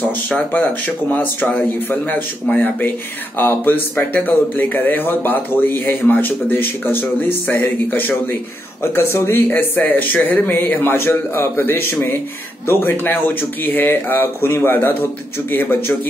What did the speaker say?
Hotstar पर Akshay Kumar star ये film है। अक्षय कुमार यहाँ पे पुलिस इंस्पेक्टर का रोल प्ले कर रहे हैं और बात हो रही है हिमाचल प्रदेश के कसौली शहर की। कसौली और कसौली शहर में हिमाचल प्रदेश में दो घटनाएं हो चुकी है, खूनी वारदात हो चुकी है बच्चों की।